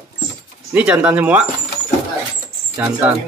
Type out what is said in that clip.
Ini jantan semua? Jantan.